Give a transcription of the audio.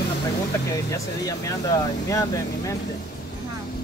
Una pregunta que ya ese día me anda y me anda en mi mente. Ajá.